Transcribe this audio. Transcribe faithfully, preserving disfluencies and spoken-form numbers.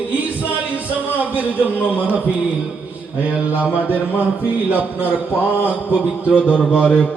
ঈসালে সওয়াবের জন্য মাহফিল। আয় আল্লাহ, আমাদের মাহফিল আপনার পাক পবিত্র দরবারে।